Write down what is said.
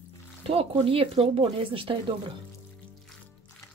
To ko nije probao ne zna šta je dobro.